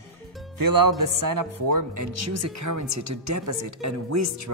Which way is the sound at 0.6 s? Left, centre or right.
Right.